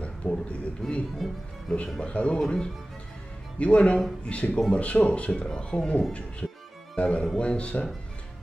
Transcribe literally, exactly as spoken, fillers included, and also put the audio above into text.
Transporte y de Turismo, los embajadores, y bueno, y se conversó, se trabajó mucho. Se da vergüenza.